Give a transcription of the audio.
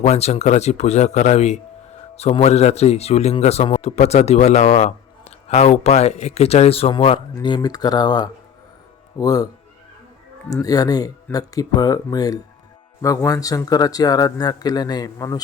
भगवान शंकराची पूजा करावी. सोमवारी रात्री शिवलिंगासमोर तुपाचा दिवा लावा. हा उपाय 41 सोमवार नियमित करावा व याने नक्की फळ मिळेल. भगवान शंकराची आराधना केल्याने मनुष्य.